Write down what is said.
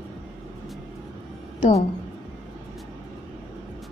તો.